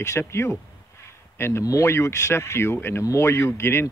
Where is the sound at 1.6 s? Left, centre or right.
Left.